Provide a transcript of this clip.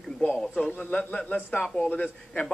Can ball. So let's stop all of this. And